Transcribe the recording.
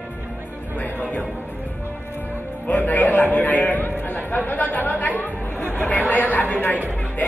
Nhưng mà em vẫn giận. Ngày hôm nay anh làm điều này, anh làm ngày hôm nay anh làm điều này để.